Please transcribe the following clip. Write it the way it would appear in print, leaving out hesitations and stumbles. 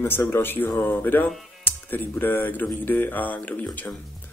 Se u dalšího videa, který bude kdo ví kdy a kdo ví o čem.